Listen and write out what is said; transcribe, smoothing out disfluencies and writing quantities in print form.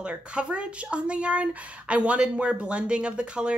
Coverage on the yarn. I wanted more blending of the color.